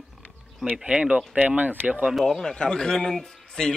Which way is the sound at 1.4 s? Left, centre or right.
Right.